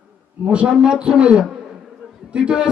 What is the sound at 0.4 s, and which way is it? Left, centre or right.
A man's voice, right.